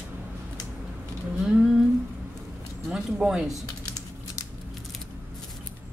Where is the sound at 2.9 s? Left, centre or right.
Centre.